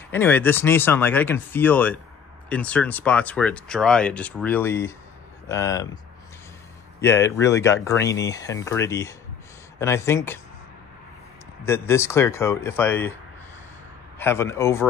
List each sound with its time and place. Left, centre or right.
0.1 s speech: centre
7.0 s speech: centre
11.6 s speech: centre
14.1 s speech: centre